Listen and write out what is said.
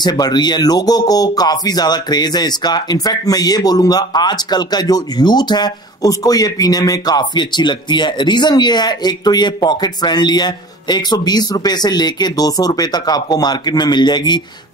से बढ़ रही है। लोगों को काफी ज्यादा क्रेज है इसका। इनफैक्ट मैं ये बोलूंगा आजकल का जो यूथ है उसको ये पीने में काफी अच्छी लगती है। रीजन ये है, एक तो ये पॉकेट फ्रेंडली है, 120 रुपए से लेके 200 रुपए तक आपको मार्केट में मिल जाएगी।